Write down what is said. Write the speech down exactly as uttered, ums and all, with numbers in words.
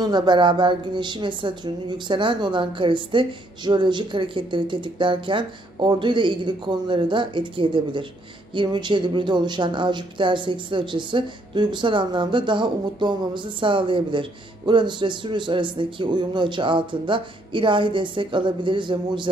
Bununla beraber Güneş'in ve Satürn'ün yükselen olan karesi de jeolojik hareketleri tetiklerken orduyla ilgili konuları da etki edebilir. yirmi üç elli birde oluşan Ay-Jüpiter sekstil açısı duygusal anlamda daha umutlu olmamızı sağlayabilir. Uranüs ve Sirius arasındaki uyumlu açı altında ilahi destek alabiliriz ve mucize